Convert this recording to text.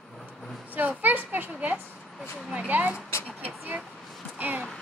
So first special guest, this is my dad. You can't see her. And